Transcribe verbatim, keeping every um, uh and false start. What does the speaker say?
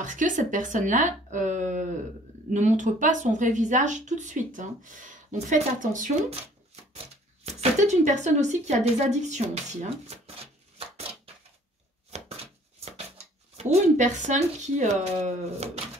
Parce que cette personne-là euh, ne montre pas son vrai visage tout de suite. Hein. Donc faites attention. C'est peut-être une personne aussi qui a des addictions aussi. Hein. Ou une personne qui, euh,